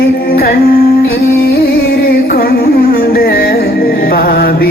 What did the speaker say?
കണ്ണീര് കൊണ്ട്.